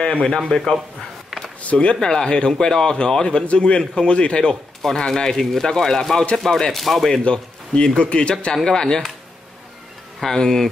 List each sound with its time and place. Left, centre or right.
0.0 s a man's voice: left
1.6 s speech: left
2.0 s a man's voice: centre
4.9 s speech: centre
7.2 s a man's voice: left
10.2 s speech: centre